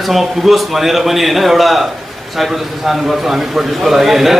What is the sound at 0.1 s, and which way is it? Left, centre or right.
A man's voice, centre.